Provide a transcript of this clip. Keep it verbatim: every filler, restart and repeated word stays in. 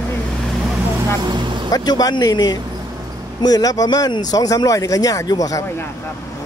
ปัจจุบันนี่นี่ มื้อละประมาณ สองสามร้อยนี่ก็ยากอยู่บ่ครับ ไม่ยากครับ